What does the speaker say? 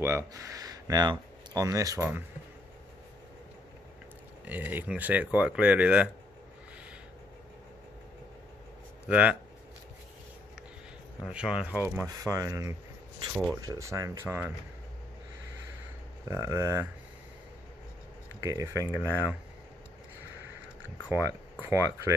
Well. Now on this one, yeah, you can see it quite clearly there. That. I'll try and hold my phone and torch at the same time. That there. Get your fingernail. And quite clear.